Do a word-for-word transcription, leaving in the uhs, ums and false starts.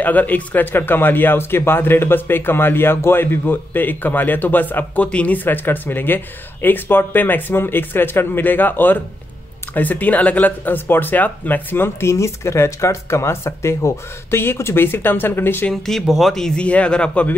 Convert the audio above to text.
अगर एक scratch card कमा लिया, उसके बाद रेड बस पे एक कमा लिया, गो आईबीबो पे एक कमा लिया, तो बस आपको तीन ही स्क्रैच कार्ड्स मिलेंगे। एक स्पॉट पे मैक्सिमम एक स्क्रैच कार्ड मिलेगा और ऐसे तीन अलग अलग स्पॉट से आप मैक्सिमम तीन ही स्क्रैच कार्ड्स कमा सकते हो। तो ये कुछ basic terms and condition थी, बहुत ईजी है। अगर आपको अभी